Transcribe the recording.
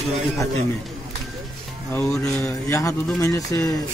के खाते में, और यहाँ 2-2 महीने से।